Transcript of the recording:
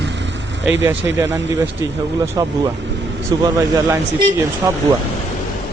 এইটা সেইটা নান্দি বাসটি, ওগুলো সব ভুয়া। Supervisor, line CPM সব ভুয়া।